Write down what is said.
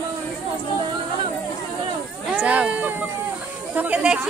যাও। তোকে দেখি।